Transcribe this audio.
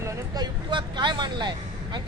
नेमका युक्तिवाद काय मांडलाय आणि?